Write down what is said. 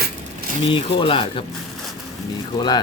มีโคราชครับ มีโคราช